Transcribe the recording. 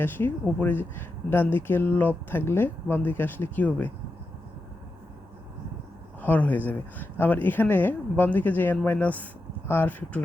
আসি, উপরে ডান দিকে লব থাকলে বাম দিকে আসলে কী হবে? হর হয়ে যাবে। আবার এখানে বাম দিকে যে এন মাইনাস আর ফ্যাক্টোরিয়াল।